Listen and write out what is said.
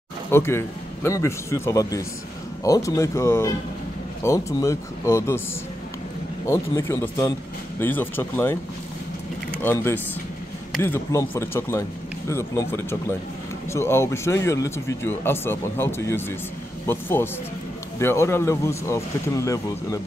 Okay, let me be swift about this. I want to make you understand the use of chalk line and this. This is the plumb for the chalk line. This is the plumb for the chalk line. So I'll be showing you a little video ASAP on how to use this. But first, there are other levels of taking levels in a